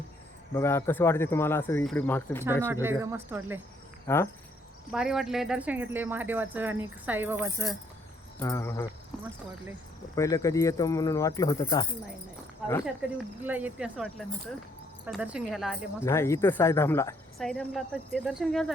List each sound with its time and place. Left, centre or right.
0.5 s speech: centre
2.8 s speech: centre
4.0 s speech: centre
4.9 s speech: centre
8.4 s speech: centre
10.2 s speech: centre
13.4 s a woman's voice: centre
16.0 s a woman's voice: centre